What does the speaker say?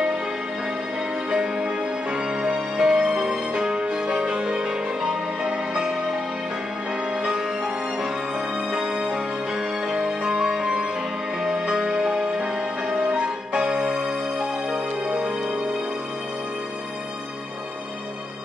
(no speech)